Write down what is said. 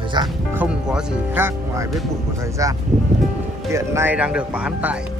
Thời gian, không có gì khác ngoài vết bụi của thời gian. Hiện nay đang được bán tại